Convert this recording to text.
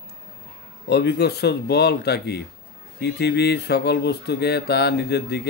অভিকর্ষজ বলটা কি? পৃথিবীর সকল বস্তুকে তা নিজের দিকে।